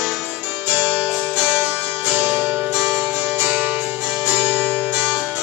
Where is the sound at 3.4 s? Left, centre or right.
Right.